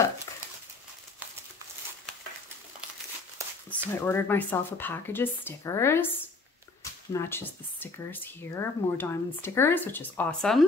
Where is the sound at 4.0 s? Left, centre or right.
Centre.